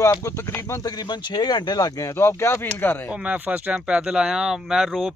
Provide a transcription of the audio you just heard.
आपको तकरीबन तकरीबन 6 घंटे लग गए हैं, तो आप क्या फील कर रहे हैं? मैं फर्स्ट टाइम पैदल आया, मैं रो।